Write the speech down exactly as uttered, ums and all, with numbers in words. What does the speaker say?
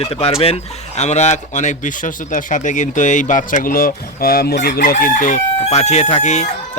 যেতে পারবেন। আমরা অনেক বিশ্বস্ততার সাথে কিন্তু এই বাচ্চাগুলো, মুরগিগুলো কিন্তু পাঠিয়ে থাকি।